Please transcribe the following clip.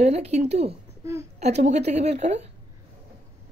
না কিন্তু। আচ্ছা, মুখের থেকে বের করো।